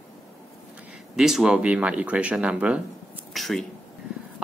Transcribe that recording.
This will be my equation number 3.